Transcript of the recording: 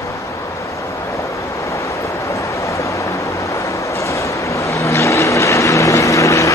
(no speech)